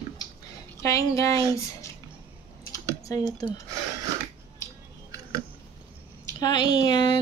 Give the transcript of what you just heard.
Kain, guys. Sa'yo to. Kain.